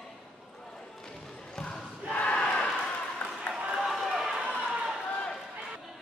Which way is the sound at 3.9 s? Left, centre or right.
Centre.